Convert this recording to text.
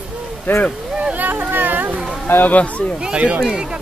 There. Hello, hello. Hi, Oba. How you doing?